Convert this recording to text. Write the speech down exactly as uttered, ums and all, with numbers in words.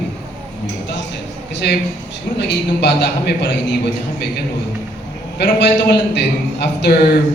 Bakit? Kasi siguro nung, nung bata kami, parang iniwan niya kami, ganun. Pero kwento ko lang din, after.